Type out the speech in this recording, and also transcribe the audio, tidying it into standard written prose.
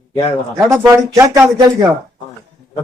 எடப்பாடி கேட்காத கேள்வி.